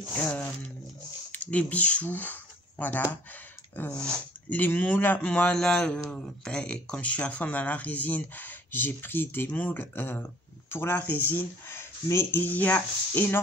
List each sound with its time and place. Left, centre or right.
0.1 s a man's voice: left
12.4 s speech: left